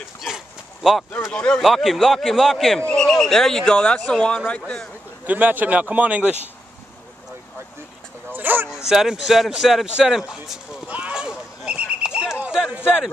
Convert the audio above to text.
Lock. There we go. There we go. Lock him, lock him, lock him. There you go. That's the one right there. Good matchup now. Come on, English. Set him, set him, set him, set him. Set him, set him, set him.